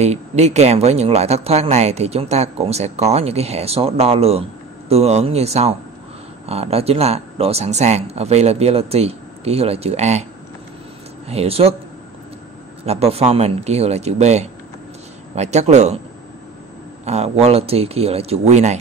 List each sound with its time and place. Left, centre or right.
0.0 s speech: right
11.2 s speech: right
12.8 s speech: right
17.0 s speech: right